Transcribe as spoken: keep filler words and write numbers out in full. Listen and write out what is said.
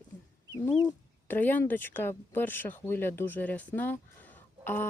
Ну, трояндочка, перша хвиля дуже рясна, а